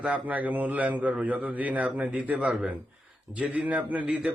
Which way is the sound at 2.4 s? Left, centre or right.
Centre.